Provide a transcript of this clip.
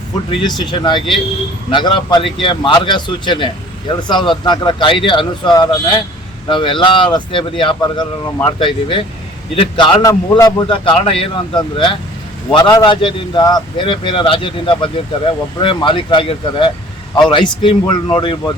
Food registration ಆಗಿ ನಗರ ಪಾಲಿಕೆಯ ಮಾರ್ಗಸೂಚನೆ 2014ರ ಕಾಯ್ದೆ ಅನುಸಾರನೇ ನಾವೆಲ್ಲ ರಸ್ತೆ ಬದಿ ವ್ಯಾಪಾರಗಳನ್ನು ಮಾಡ್ತಾ ಇದ್ದೀವಿ. ಇದಕ್ಕೆ ಕಾರಣ, ಮೂಲಭೂತ ಕಾರಣ ಏನು ಅಂತಂದರೆ, ಹೊರ ರಾಜ್ಯದಿಂದ, ಬೇರೆ ಬೇರೆ ರಾಜ್ಯದಿಂದ ಬಂದಿರ್ತಾರೆ, ಒಬ್ಬರೇ ಮಾಲೀಕರಾಗಿರ್ತಾರೆ. ಅವ್ರ ಐಸ್ ಕ್ರೀಮ್ಗಳು ನೋಡಿರ್ಬೋದು.